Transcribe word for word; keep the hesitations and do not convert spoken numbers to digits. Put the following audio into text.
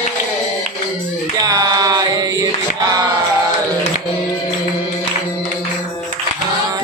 क्या ये विचार है।